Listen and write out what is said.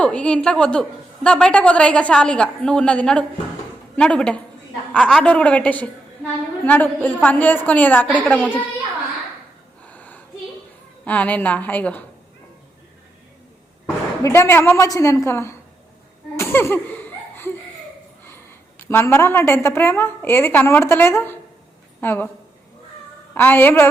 ఇక ఇంట్లోకి వద్దు, దా బయటకు వద్దురా ఇక చాలు ఇక నువ్వు ఉన్నది. నడు నడు బిడ్డ, ఆ డోర్ కూడా పెట్టేసి నడు. ఇది పని చేసుకొని ఏదో అక్కడిక్కడ ముచ్చు. నిన్న అయ్యో బిడ్డ, మీ అమ్మమ్మ వచ్చింది వెనకాల. మన్మరాలు అంటే ఎంత ప్రేమ, ఏది కనబడతలేదు. అగో ఏం.